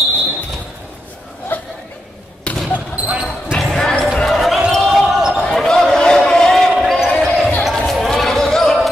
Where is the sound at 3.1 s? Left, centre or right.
Centre.